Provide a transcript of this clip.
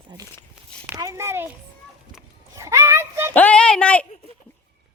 अय, अय, नाही.